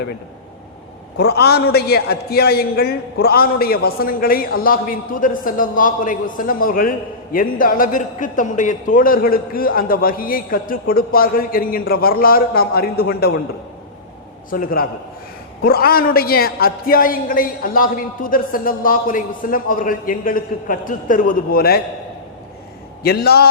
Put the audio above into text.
வேண்டும். குர்ஆனுடைய அத்தியாயங்கள், குர்ஆனுடைய வசனங்களை அல்லாஹ்வின் தூதர் ஸல்லல்லாஹு அலைஹி வஸல்லம் அவர்கள் எந்த அளவிற்கு தம்முடைய தோழர்களுக்கு அந்த வஹியை கற்றுக் கொடுப்பார்கள் என்கின்ற வரலாறு நாம் அறிந்து கொண்ட ஒன்று. சொல்லுகிறார்கள், குர்ஆனுடைய அத்தியாயங்களை அல்லாஹ்வின் தூதர் ஸல்லல்லாஹு அலைஹி வஸல்லம் அவர்கள் எங்களுக்கு கற்றுத் தருவது போல எல்லா